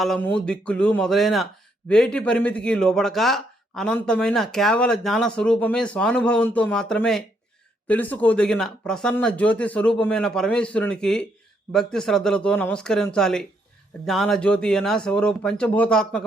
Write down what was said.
కాలము, దిక్కులు మొదలైన వేటి పరిమితికి లోబడక అనంతమైన కేవల జ్ఞాన స్వరూపమే స్వానుభవంతో మాత్రమే తెలుసుకోదగిన ప్రసన్న జ్యోతి స్వరూపమైన పరమేశ్వరునికి భక్తి శ్రద్ధలతో నమస్కరించాలి. జ్ఞాన జ్యోతి అయిన శివరూప పంచభూతాత్మక.